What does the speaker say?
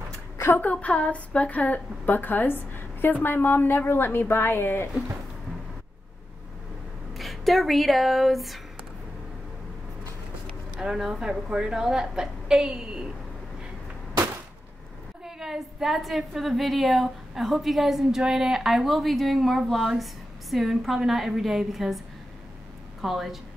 Cocoa Puffs because my mom never let me buy it. Doritos. I don't know if I recorded all that, but hey. Okay guys, that's it for the video. I hope you guys enjoyed it. I will be doing more vlogs soon, probably not every day because college.